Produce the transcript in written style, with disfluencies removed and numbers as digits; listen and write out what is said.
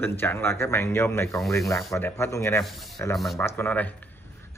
Tình trạng là cái màn nhôm này còn liền lạc và đẹp hết luôn nha anh em. Đây là màn bát của nó đây.